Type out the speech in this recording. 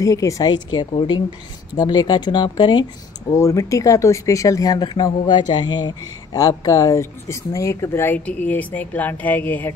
के साइज के अकॉर्डिंग गमले का चुनाव करें और मिट्टी का तो स्पेशल ध्यान रखना होगा। चाहे आपका स्नेक वैरायटी, ये स्नेक प्लांट है, ये है।